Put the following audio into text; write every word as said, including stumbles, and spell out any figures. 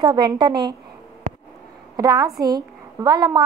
వెంటనే రాశి వాళ్ళ మా.